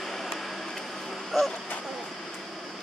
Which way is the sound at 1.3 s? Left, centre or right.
Centre.